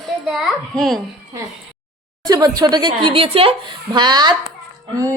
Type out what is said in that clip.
ছোটকে কি দিয়েছে? ভাত।